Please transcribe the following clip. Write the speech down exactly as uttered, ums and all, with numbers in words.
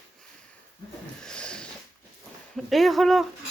এই হলো।